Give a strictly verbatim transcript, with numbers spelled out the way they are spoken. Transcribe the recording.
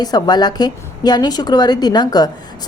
सव्वा लाखे यांनी शुक्रवारी दिनांक.